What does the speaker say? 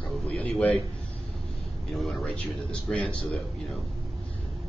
Probably anyway. You know, we want to write you into this grant so that, you know,